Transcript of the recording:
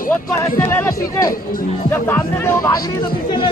उसको ऐसे ले ले पीछे, जब सामने से वो भाग रही है तो पीछे ले।